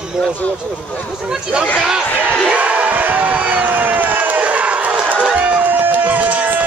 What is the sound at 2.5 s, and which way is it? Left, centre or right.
Crowd, right.